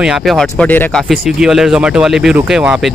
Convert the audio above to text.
यहाँ पे hotspot area काफ़ी स्विगी वाले जोमेटो वाले भी रुके वहाँ पे।